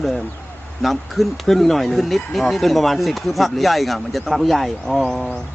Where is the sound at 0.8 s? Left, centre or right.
Centre.